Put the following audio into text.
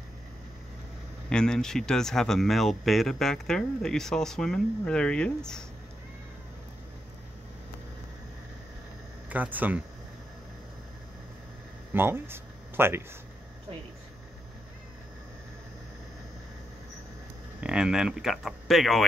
And then she does have a male betta back there that you saw swimming. There he is. Got some mollies? Platies. Platies. And then we got the big old